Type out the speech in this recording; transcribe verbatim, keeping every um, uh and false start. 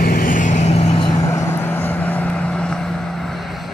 (no speech)